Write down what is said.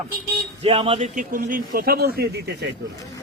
যে আমাদেরকে কোনোদিন কথা বলতে দিতে চাইতো না।